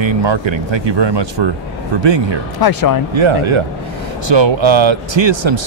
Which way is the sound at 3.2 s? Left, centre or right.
Right.